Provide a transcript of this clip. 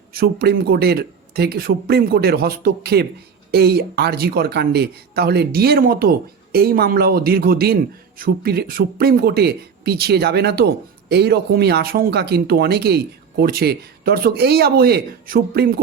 Supreme কোর্টের হস্তক্ষেপ এই আরজিকর কাণ্ডে। তাহলে ডিএর মতো এই মামলাও দীর্ঘদিন সুপ্রিম কোর্টে পিছিয়ে যাবে না তো? এই রকমই আশঙ্কা কিন্তু অনেকেই করছে। দর্শক, এই আবহে সুপ্রিম।